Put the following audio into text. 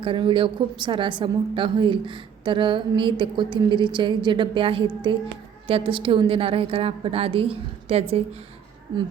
कारण व्हिडिओ खूप सारा असा मोठा होईल. तर मी ते कोथिंबिरीचे जे डबे आहेत ते त्यातच ठेवून देणार आहे, कारण आपण आधी त्याचे.